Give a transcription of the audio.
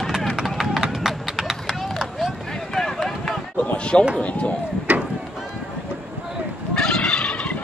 Put my shoulder into him.